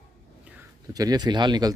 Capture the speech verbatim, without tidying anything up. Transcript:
तो चलिए फ़िलहाल निकलते।